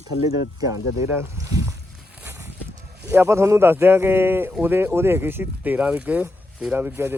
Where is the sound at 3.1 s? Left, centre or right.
Right.